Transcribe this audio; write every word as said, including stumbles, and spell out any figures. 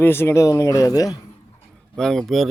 சர்வீஸும் கிடையாது, ஒன்றும் கிடையாது. பாருங்கள், பேர்.